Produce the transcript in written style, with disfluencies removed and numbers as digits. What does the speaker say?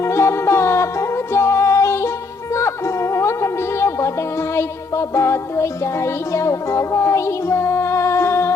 ลำบากหัวใจ๋ เซาะผัวคนเดียวบ่ได้ ป้อบ่ตวยใจ๋เจ้าขอไหว้วา